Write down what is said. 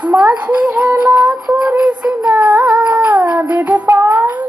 মাঝি হেলা করিস না, দে দে পাল।